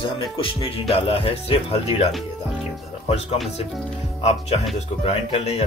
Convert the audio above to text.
हमने कुछ भी नहीं डाला है, सिर्फ हल्दी डाली है दाल के अंदर। और इसको हम सिर्फ आप चाहें तो इसको ग्राइंड कर लें या।